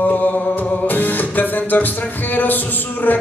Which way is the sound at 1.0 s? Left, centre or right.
Left.